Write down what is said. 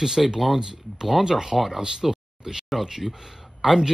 To say blondes are hot. I'll still the shit out you. I'm just.